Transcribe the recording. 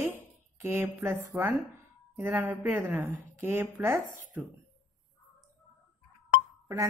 K plus 1. இதை நம்ம எப்படி எழுதணும்? K plus 2. இப்போ நான்